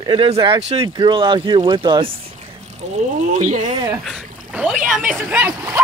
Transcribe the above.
And there's actually a girl out here with us. Oh yeah. Oh yeah, Mr. Krabs.